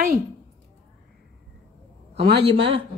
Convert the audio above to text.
เอามาหยิบมา